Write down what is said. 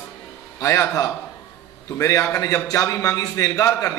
आया था तो मेरे आका ने जब चाबी मांगी उसने इनकार कर।